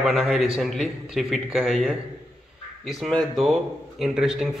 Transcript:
बना है recently, 3 feet का है ये। इसमें दो इंटरेस्टिंग।